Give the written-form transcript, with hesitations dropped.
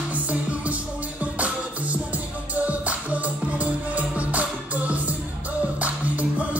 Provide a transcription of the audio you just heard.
St. Louis rolling on dubs, smoking on dubs, club blowing up like bubble buzz, sipping bub, eating.